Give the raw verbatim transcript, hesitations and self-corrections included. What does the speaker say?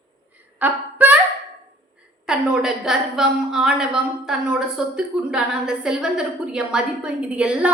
அப்ப தன்னோட கர்வம், ஆணவம், தன்னோட சொத்துக்கு உண்டான அந்த செல்வந்தருக்குரிய மதிப்பு, இது எல்லாம்.